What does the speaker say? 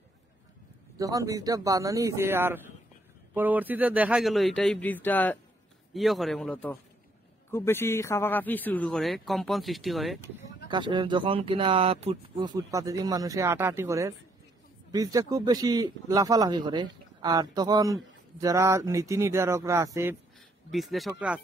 যখন ব্রিজটা বানানি হইছে আর পরবর্তীতে দেখা গেল এই ব্রিজটা ইয়ে করে, মূলত খুব বেশি কাঁপাকাঁপি শুরু করে, কম্পন সৃষ্টি করে। যখন কিনা ফুটপাতে দিয়ে মানুষে হাঁটাহাঁটি করে, ব্রিজটা খুব বেশি লাফালাফি করে। আর তখন যারা নীতি নির্ধারকরা আছে, বিশ্লেষকরা আছে।